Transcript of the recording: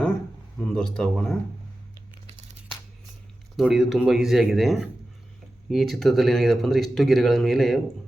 ಮುಂದುವರಿಸ್ತಾ ಹೋಗೋಣ. ನೋಡಿ, ಇದು ತುಂಬ ಈಸಿಯಾಗಿದೆ. ಈ ಚಿತ್ರದಲ್ಲಿ ಏನಾಗಿದೆಪ್ಪ ಅಂದರೆ, ಇಷ್ಟು ಗೆರೆಗಳ ಮೇಲೆ.